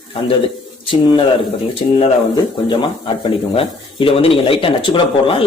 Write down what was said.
அந்த இது சின்னதாக இருக்குது பார்த்தீங்கன்னா, சின்னதாக வந்து கொஞ்சமாக ஆட் பண்ணிக்கோங்க. இதை வந்து நீங்கள் லைட்டாக நச்சு கூட போடலாம்.